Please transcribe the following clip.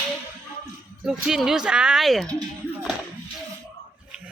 ลูกชิ้นอยู่ซ้าย